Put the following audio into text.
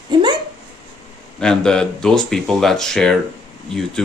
Amen. And those people that share YouTube.